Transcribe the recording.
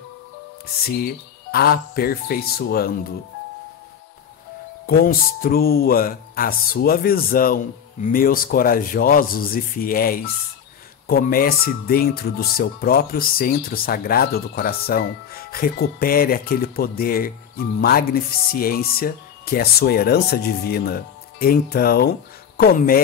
Se aperfeiçoando. Construa a sua visão, meus corajosos e fiéis. Comece dentro do seu próprio centro sagrado do coração. Recupere aquele poder e magnificência que é sua herança divina. Então, comece.